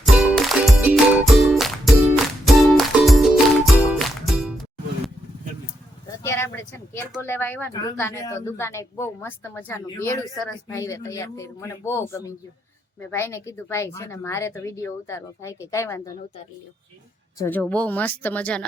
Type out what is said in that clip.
તો અત્યારે આપણે છે ને કેરબો લેવા આવ્યા ને દુકાને, તો દુકાને એક બહુ મસ્ત મજાનું બેડું સરસ ભાઈએ તૈયાર કર્યું. મને બહુ ગમી ગયું. મેં ભાઈને કીધું, ભાઈ છે ને મારે તો વિડીયો ઉતારવો. ભાઈ કે કઈ વાંધો નહીં, ઉતારી લ્યો. જો જો, બહુ મસ્ત મજાનું.